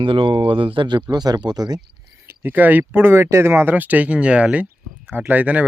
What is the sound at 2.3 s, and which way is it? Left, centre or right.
Speech, right.